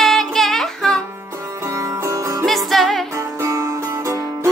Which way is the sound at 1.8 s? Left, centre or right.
Right.